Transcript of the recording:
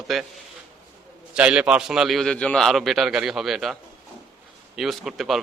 চাইলে পার্সোনাল ইউজের জন্য আরও বেটার গাড়ি হবে, এটা ইউজ করতে পারবে।